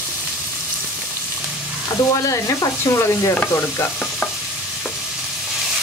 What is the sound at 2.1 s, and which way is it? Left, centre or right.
Speech, left.